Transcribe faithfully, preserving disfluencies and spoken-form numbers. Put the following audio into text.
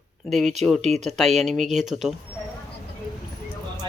देवीची ओटी इथं ताई आणि मी घेत होतो.